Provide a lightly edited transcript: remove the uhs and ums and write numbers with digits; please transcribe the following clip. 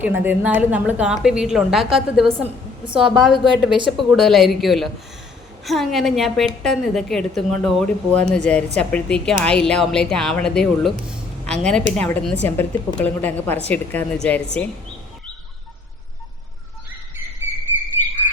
എന്നാലും നമ്മൾ കാപ്പി വീട്ടിലുണ്ടാക്കാത്ത ദിവസം സ്വാഭാവികമായിട്ട് വിശപ്പ് കൂടുതലായിരിക്കുമല്ലോ. അങ്ങനെ ഞാൻ പെട്ടെന്ന് ഇതൊക്കെ എടുത്തും കൊണ്ട് ഓടി പോകാമെന്ന് വിചാരിച്ച് അപ്പോഴത്തേക്കും ആയില്ല, ഓംലേറ്റ് ആവണതേ ഉള്ളൂ. അങ്ങനെ പിന്നെ അവിടെ നിന്ന് ചെമ്പരത്തി പൂക്കളും കൂടെ അങ്ങ് പറിച്ചെടുക്കാമെന്ന് വിചാരിച്ചേ.